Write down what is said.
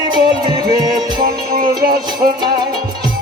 বলি রে মন রসনা।